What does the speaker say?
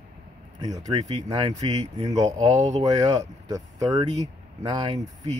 You know, 3 feet, 9 feet. You can go all the way up to 39 feet.